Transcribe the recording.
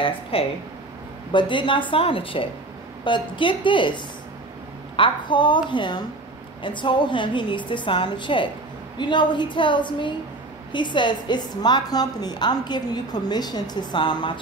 Pay, but did not sign the check. But get this, I called him and told him he needs to sign the check. You know what he tells me? He says, it's my company. I'm giving you permission to sign my